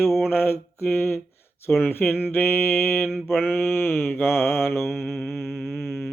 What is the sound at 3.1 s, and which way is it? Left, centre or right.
Mantra, centre.